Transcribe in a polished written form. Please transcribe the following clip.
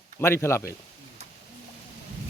মারি ফেলাবে।